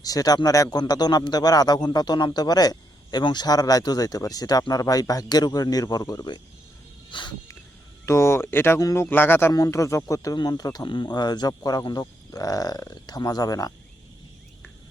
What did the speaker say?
সেটা আপনার 1 ঘন্টাতেও নামতে পারে, আধা ঘন্টাতেও নামতে পারে এবং সারা রাতও যাইতে পারে। সেটা আপনার ভাই ভাগ্যের উপরে নির্ভর করবে। তো এটা কিন্তু লাগাতার মন্ত্র জপ করতে হবে, মন্ত্র জপ করা কিন্তু থামা যাবে না।